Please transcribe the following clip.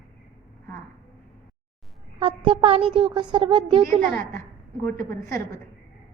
हां. आत्या, पाणी देऊ का सरबत देऊ तुला? दे जरा आता घोटभर सरबत.